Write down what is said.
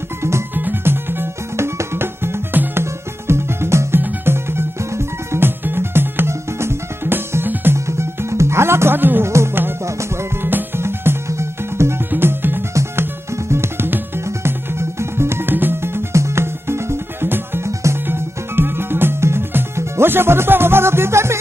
Alákọ̀ọ́ni òun máa gbà fún ẹni. Ó ṣe mọ̀ nípa ọmọ bá lókè tẹ́mi.